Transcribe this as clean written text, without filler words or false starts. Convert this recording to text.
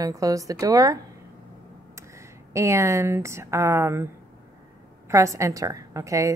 And close the door and press enter, okay?